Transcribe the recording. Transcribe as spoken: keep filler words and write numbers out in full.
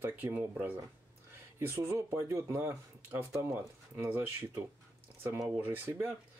Таким образом. И СУЗО пойдет на автомат, на защиту самого же себя.